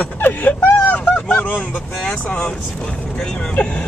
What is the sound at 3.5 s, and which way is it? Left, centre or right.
Speech, left.